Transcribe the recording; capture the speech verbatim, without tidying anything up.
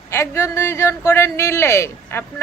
একজন দুইজন করে নিলে আপনার।